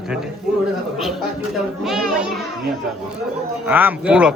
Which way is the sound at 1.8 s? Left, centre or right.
Centre.